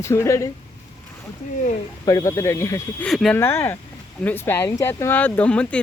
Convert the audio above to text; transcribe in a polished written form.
చూడాడు పడిపోతాడు. నిన్న నువ్వు స్పారింగ్ చేస్తావా దమ్ముని.